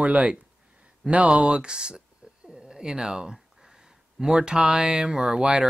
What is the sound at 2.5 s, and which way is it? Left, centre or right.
Speech, centre.